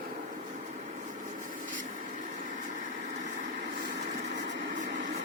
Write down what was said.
(no speech)